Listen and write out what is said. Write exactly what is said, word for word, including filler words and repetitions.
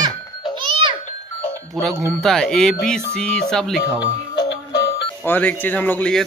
पूरा घूमता है, A B C सब लिखा हुआ। और एक चीज हम लोग लिए।